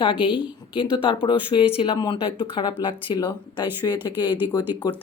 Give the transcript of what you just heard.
আগেই, কিন্তু তারপরেও শুয়েছিলাম, মনটা একটু খারাপ লাগছিল, তাই শুয়ে থেকে এদিক ওদিক করতে।